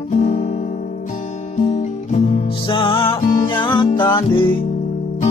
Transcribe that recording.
Saknyatane.